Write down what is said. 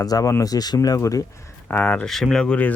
যাবার হয়েছে শিমলাগুড়ি। আর শিমলাগুড়ি।